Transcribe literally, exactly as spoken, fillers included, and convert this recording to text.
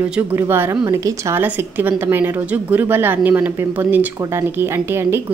రోజు గురువారం మనకి చాలా శక్తివంతమైన రోజు. గురుబలాన్ని మనం పెంపొందించుకోవడానికి అంటే అండి.